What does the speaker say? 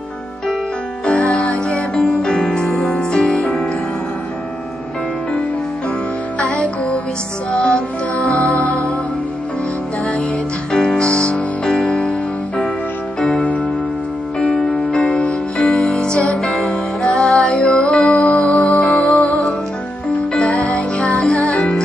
나의 모든 생각 알고 있었던 나의 당신, 이젠 알아요. 날 향한.